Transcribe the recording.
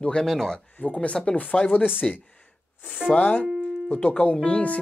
Do Ré menor. Vou começar pelo Fá e vou descer. Fá, vou tocar o Mi em cima.